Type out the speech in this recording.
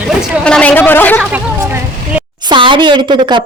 இப்போ நம்ம எங்க போறோம்? சாரி எடுத்ததுக்கு.